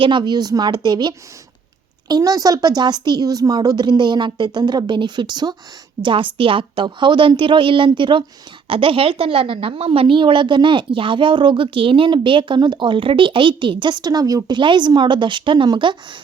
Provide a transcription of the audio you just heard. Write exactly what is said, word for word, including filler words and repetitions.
ನಾವು ಯೂಸ್ ಮಾಡ್ತೇವೆ. ಇನ್ನೊಂದು ಸ್ವಲ್ಪ ಜಾಸ್ತಿ ಯೂಸ್ ಮಾಡೋದ್ರಿಂದ ಏನಾಗ್ತೈತೆ ಅಂದ್ರೆ ಬೆನಿಫಿಟ್ಸು ಜಾಸ್ತಿ ಆಗ್ತಾವೆ. ಹೌದಂತೀರೋ ಇಲ್ಲಂತೀರೋ? ಅದೇ ಹೇಳ್ತೇನಲ್ಲ ನಾನು, ನಮ್ಮ ಮನೆಯೊಳಗನ ಯಾವ್ಯಾವ ರೋಗಕ್ಕೆ ಏನೇನು ಬೇಕು ಅನ್ನೋದು ಆಲ್ರೆಡಿ ಐತಿ. ಜಸ್ಟ್ ನಾವು ಯುಟಿಲೈಸ್ ಮಾಡೋದಷ್ಟೇ ನಮ್ಗೆ.